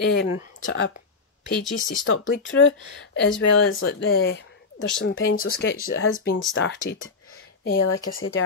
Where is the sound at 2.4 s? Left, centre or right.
Left.